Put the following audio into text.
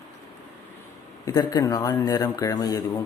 இதற்கு நாள், நேரம், கிழமை எதுவும்.